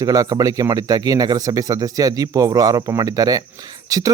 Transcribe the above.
ಕಬಳಿಕೆ ಮಾಡಿದ್ದಾಗಿ ನಗರಸಭೆ ಸದಸ್ಯ ದೀಪು ಅವರು ಆರೋಪ ಮಾಡಿದ್ದಾರೆ.